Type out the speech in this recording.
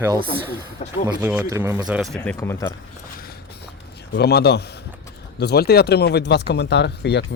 Health. Можливо, отримаємо зараз від них коментар. Громадо, дозвольте, я отримаю від вас коментар, як